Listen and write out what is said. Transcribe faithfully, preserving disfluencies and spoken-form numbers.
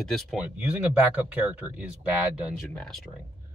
At this point, using a backup character is bad dungeon mastering.